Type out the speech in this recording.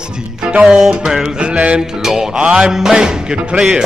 Doorbells, landlord, I make it clear.